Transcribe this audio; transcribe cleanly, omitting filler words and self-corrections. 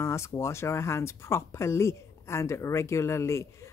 Mask, wash our hands properly and regularly.